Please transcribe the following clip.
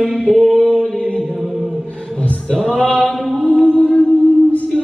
Поле я останусь.